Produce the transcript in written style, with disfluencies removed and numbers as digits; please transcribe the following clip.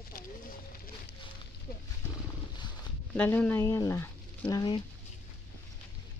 Dale una ahí a la Bea.